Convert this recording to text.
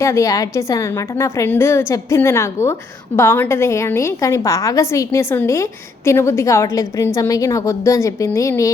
అది యాడ్ చేశాను అనమాట. నా ఫ్రెండ్ చెప్పింది నాకు బాగుంటుంది అని, కానీ బాగా స్వీట్నెస్ ఉండి తినబుద్ధి కావట్లేదు ప్రిన్స్ అమ్మాయికి, నాకు వద్దు అని చెప్పింది.